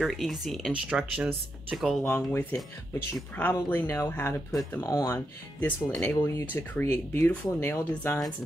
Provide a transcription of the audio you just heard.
Easy instructions to go along with it, which you probably know how to put them on. This will enable you to create beautiful nail designs.